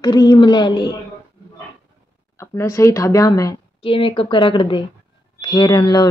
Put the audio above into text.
Cream ले ले। अपना सही था ब्याह में, के मेकअप करा करदे, फेयर एंड।